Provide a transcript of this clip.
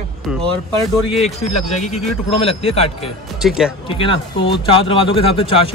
और पर डोर ये एक शीट लग जाएगी क्योंकि ये टुकड़ों में लगती है काट के। ठीक है, ठीक है ना। तो चार दरवाजों के हिसाब से 4 शीट।